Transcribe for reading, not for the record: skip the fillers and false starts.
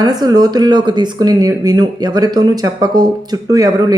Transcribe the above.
మనసు లోతుల్లోకి తీసుకుని విను. ఎవరితోనూ చెప్పకు. చుట్టూ ఎవరూ.